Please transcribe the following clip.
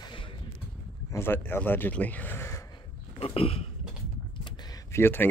Allegedly. Fuel tank.